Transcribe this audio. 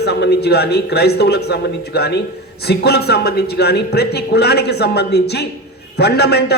సంబంధించి కానీ, క్రైస్తవులకు సంబంధించి కానీ, సిక్కులకు సంబంధించి కానీ, ప్రతి కులానికి సంబంధించి ఫండమెంటల్.